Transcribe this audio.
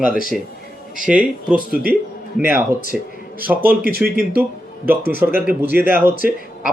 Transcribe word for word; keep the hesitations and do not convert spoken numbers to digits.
বাংলাদেশে সেই প্রস্তুতি নেওয়া হচ্ছে। সকল কিছুই কিন্তু ডক্টর সরকারকে বুঝিয়ে দেওয়া হচ্ছে।